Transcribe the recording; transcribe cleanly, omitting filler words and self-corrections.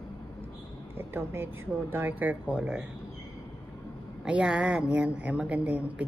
Ito, medyo darker color. Ayan, yan. Ay, maganda yung.